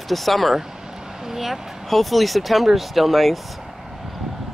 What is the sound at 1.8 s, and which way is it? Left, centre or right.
A child's voice, centre.